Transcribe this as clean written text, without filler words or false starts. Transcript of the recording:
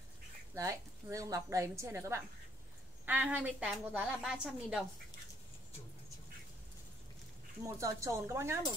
Đấy, rêu mọc đầy bên trên này các bạn. A28 có giá là 300.000 đồng. Một giò trồn các bác nhá, một.